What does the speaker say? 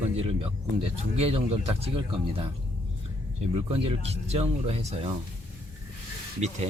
물건지를 몇 군데, 두 개 정도를 딱 찍을 겁니다. 저희 물건지를 기점으로 해서요. 밑에.